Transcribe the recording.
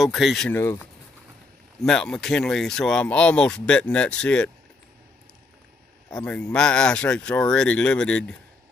Location of Mount McKinley, so I'm almost betting that's it. I mean, my eyesight's already limited.